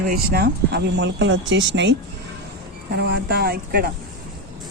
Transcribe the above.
వేసిన, అవి మొలకలు వచ్చేసినాయి. తర్వాత ఇక్కడ.